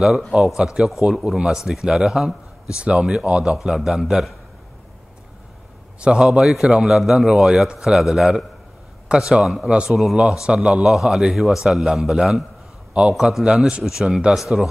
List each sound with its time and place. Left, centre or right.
0.0 s a man's voice: centre
0.6 s a man's voice: centre
0.8 s a man's voice: centre
5.9 s a man's voice: centre